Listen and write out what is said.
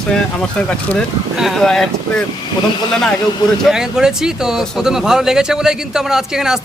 আমার সঙ্গে কাজ করে তো আজকে প্রথম করলে না, আগেও করেছো? আগে করেছি, তো প্রথমে ভালো লেগেছে বলেই কিন্তু আমরা আজকে এখানে আসতে।